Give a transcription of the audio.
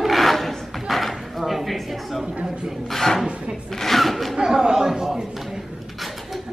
It fixes, so.